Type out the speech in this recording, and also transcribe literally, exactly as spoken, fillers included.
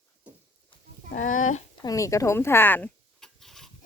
เอ้ยทางนี้กระถมทาน